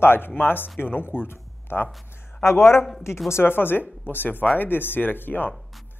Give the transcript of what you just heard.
Mas eu não curto, tá? Agora, o que que você vai fazer? Você vai descer aqui, ó.